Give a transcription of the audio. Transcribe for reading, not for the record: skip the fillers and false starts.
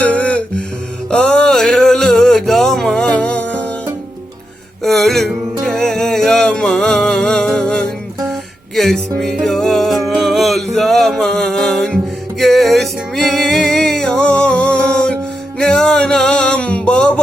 Ayrılık aman, ölüm de yaman. Geçmiyor zaman, geçmiyor. Ne anam babam.